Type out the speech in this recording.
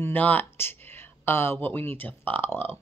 Not what we need to follow.